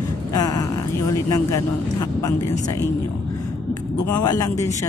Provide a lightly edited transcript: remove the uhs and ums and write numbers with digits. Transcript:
Yuli ng ganon hakbang din sa inyo. Gumawa lang din siya.